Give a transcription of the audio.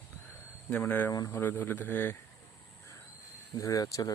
যেমন এমন হলুদ হলুদ হয়ে ঝরে যাচ্ছে।